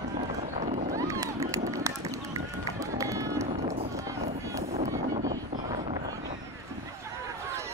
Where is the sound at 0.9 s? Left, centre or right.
Right.